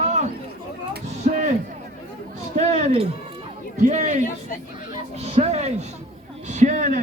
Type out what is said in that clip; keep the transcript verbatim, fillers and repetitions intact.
Trzy, cztery, pięć, sześć, siedem.